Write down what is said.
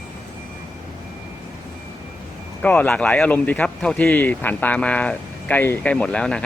ก็หลากหลายอารมณ์ดีครับ เท่าที่ผ่านตามาใกล้ใกล้หมดแล้วนะครับ